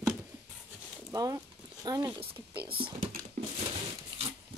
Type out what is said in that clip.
Tá bom? Ai, meu Deus, que peso.